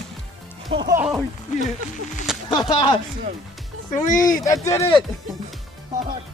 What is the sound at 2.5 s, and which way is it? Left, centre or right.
Speech, centre.